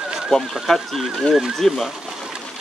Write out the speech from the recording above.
Kwa mkakati huo mzima.